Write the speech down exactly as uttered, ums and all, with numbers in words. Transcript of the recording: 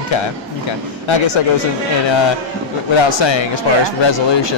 Okay, okay. I guess that goes in, in uh, without saying as far as Yeah. resolution.